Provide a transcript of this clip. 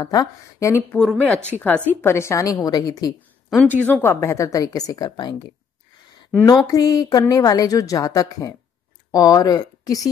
था, यानी पूर्व में अच्छी खासी परेशानी हो रही थी, उन चीजों को आप बेहतर तरीके से कर पाएंगे। नौकरी करने वाले जो जातक हैं और किसी